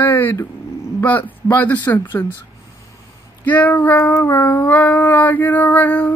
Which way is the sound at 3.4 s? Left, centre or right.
Centre.